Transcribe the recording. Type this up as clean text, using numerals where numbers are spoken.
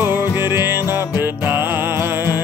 Getting up at night.